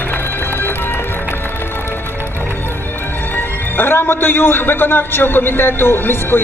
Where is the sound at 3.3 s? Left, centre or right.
Left.